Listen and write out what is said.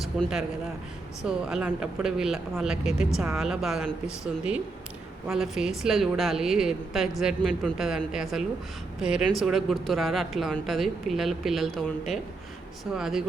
కలుసుకుంటారు కదా. సో అలాంటప్పుడు వాళ్ళకైతే చాలా బాగా అనిపిస్తుంది. వాళ్ళ ఫేస్లో చూడాలి ఎంత ఎగ్జైట్మెంట్ ఉంటుంది అంటే అసలు పేరెంట్స్ కూడా గుర్తురారు, అట్లా ఉంటుంది పిల్లలు పిల్లలతో ఉంటే. సో అది.